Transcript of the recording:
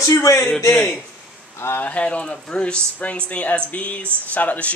What you wearing today? I had on a Bruce Springsteen SBs. Shout out to.